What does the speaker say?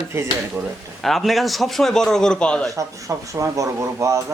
Friesian গরু একটা। আর আপনার কাছে সবসময় বড় গরু পাওয়া যায়? সব সময় বড় বড় পাওয়া যায়।